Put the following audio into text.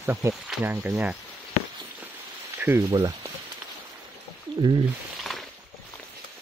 สะหกย่างก็ยาก คือบ่ล่ะ